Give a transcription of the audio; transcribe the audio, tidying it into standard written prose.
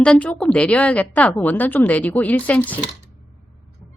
원단 조금 내려야겠다. 그럼 원단 좀 내리고 1cm.